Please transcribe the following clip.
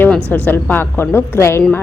ಒಂದು ಸ್ವಲ್ಪ ಸ್ವಲ್ಪ ಹಾಕ್ಕೊಂಡು ಗ್ರೈಂಡ್.